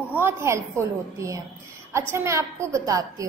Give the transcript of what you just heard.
बहुत हेल्पफुल होती हैं। अच्छा, मैं आपको बताती हूँ।